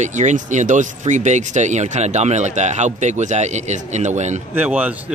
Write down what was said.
You're in, those three bigs to, kind of dominate like that. How big was that in the win? It was.